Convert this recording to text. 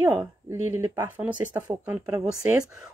Ó, Lily Le Parfum, não sei se tá focando pra vocês.